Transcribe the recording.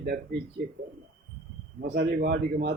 డబ్బిచ్చి కొన్నారు. ముసలివాడికి మాత్రం.